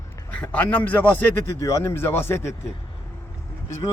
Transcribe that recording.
Annem bize vasiyet etti diyor. Annem bize vasiyet etti. Biz bunu